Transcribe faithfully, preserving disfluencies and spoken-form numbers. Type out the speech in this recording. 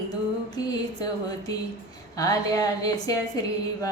दुखीच होती. आल्या लेस्या श्री.